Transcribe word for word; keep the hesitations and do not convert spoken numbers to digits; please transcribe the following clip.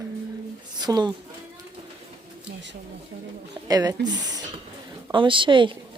Sunum. Maşallah. Evet. Ama şey.